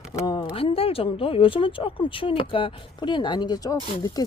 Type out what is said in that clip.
한 달 정도? 요즘은 조금 추우니까 뿌리 나는 게 조금 늦게.